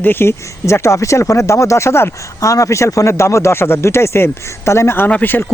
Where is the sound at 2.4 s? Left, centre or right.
Left.